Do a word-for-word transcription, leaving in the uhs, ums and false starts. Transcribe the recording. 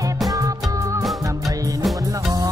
ដើម្បីនួនល្អ។